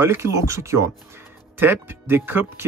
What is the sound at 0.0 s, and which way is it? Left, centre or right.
Speech, centre.